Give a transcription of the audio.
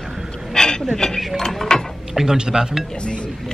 Are you going to the bathroom? Yes.